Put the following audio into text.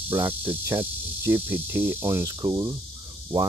Blocked ChatGPT on school.